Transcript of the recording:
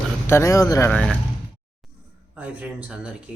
అరుస్తానే ఉందిరా నాయన. Hi friends అందరికీ.